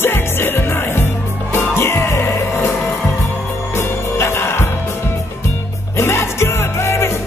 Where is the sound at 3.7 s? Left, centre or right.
Left.